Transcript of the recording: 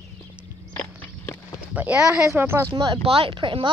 But yeah, here's my brother's motorbike, pretty much.